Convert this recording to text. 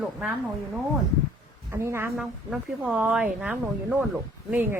ลูกน้ำหนูอยู่นู่น อันนี้น้ำน้องน้องพี่พลอย น้ำหนูอยู่นู่นลูก นี่ไง